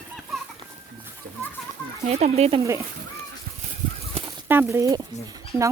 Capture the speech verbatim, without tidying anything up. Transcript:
เฮ้ยตำลือตำลือ ตำลือ น้อง.